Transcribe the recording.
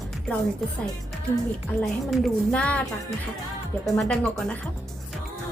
เราเนี่ยจะใส่กิมมิคอะไรให้มันดูน่ารักนะคะ เดี๋ยวไปมัดดังโงะก่อนนะคะ